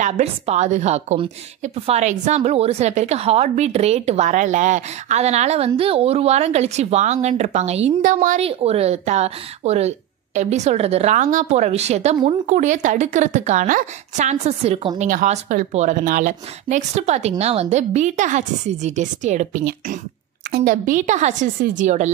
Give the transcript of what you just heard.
Tablets பாதுகாக்கும். இப்போ for example ஒரு சில பேருக்கு heart beat rate வரலை, அதனால் வந்து ஒரு வாரம் கழித்து வாங்கன்னு இருப்பாங்க. இந்த மாதிரி ஒரு எப்படி சொல்கிறது, ராங்காக போகிற விஷயத்த முன்கூடியே தடுக்கிறதுக்கான சான்சஸ் இருக்கும் நீங்கள் ஹாஸ்பிட்டல் போகிறதுனால. நெக்ஸ்ட் பார்த்தீங்கன்னா வந்து beta HCG test எடுப்பீங்க. இந்த பீட்டா ஹெச்சிஜியோட